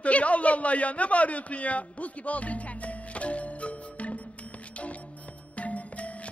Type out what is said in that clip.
Tabii Allah Allah ya, ne bağırıyorsun ya? Buz gibi oldu içeride.